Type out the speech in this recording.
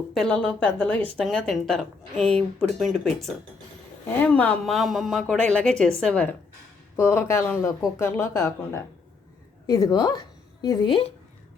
పిల్లలు పెద్దలు ఇష్టంగా తింటారు ఈ ఉప్పుడు పిండి పెచ్చు. మా అమ్మ అమ్మమ్మ కూడా ఇలాగే చేసేవారు పూర్వకాలంలో, కుక్కర్లో కాకుండా. ఇదిగో ఇది.